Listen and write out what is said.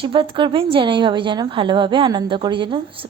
আশীর্বাদ করবেন যেন এইভাবে যেন ভালোভাবে আনন্দ করে যেন।